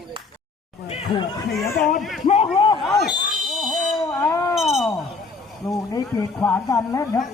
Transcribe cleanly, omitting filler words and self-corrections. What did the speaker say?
เปิดขวดเสียบอลโลกโลกเอาโอ้โหเอา ลูกนี้กีดขวางการเล่นครับ